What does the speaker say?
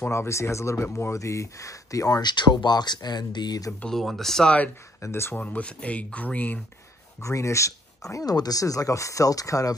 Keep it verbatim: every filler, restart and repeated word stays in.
One obviously has a little bit more of the, the orange toe box and the, the blue on the side, and this one with a green, greenish, I don't even know what this is, like a felt kind of.